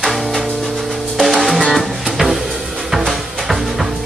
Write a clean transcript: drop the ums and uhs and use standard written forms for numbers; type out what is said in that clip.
(no speech)